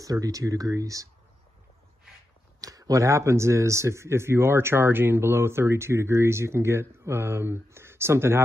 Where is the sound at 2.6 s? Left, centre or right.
Centre.